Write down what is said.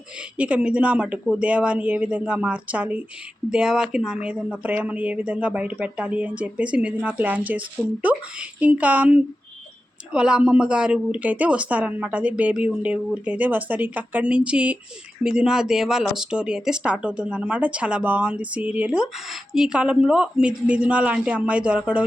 ఇక మిథున మటుకు దేవాని ఏ విధంగా మార్చాలి, దేవాకి నా మీద ఉన్న ప్రేమను ఏ విధంగా బయట పెట్టాలి అని చెప్పేసి మిథున ప్లాన్ చేసుకుంటూ ఇంకా వాళ్ళ అమ్మమ్మ గారి ఊరికైతే వస్తారనమాట. అదే బేబీ ఉండే ఊరికైతే వస్తారు. ఇక అక్కడి నుంచి మిథున దేవా లవ్ స్టోరీ అయితే స్టార్ట్ అవుతుంది అనమాట. చాలా బాగుంది సీరియల్. ఈ కాలంలో మిథున లాంటి అమ్మాయి దొరకడం.